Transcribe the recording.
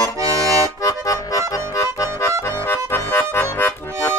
(no speech)